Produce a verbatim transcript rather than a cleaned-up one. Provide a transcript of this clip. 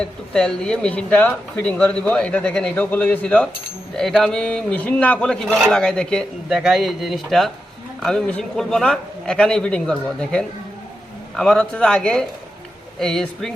একটু তেল দিয়ে মেশিনটা ফিটিং করে দিব। এটা দেখেন, এটাও খুলে গেছিলো। এটা আমি মেশিন না খুলে কীভাবে লাগাই দেখে দেখাই এই জিনিসটা। আমি মেশিন খুলবো না, এখানেই ফিটিং করব। দেখেন, আমার হচ্ছে যে আগে এই স্প্রিং।